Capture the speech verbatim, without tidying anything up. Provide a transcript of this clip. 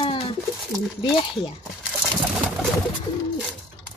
بيحيى.